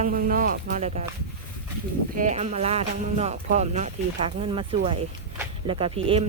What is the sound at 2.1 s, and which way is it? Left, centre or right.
Speech, right.